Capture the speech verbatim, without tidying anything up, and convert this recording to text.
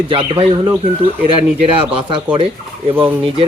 জাতভাই হলেও কিন্তু এরা নিজেরা বাসা করে এবং নিজেরা।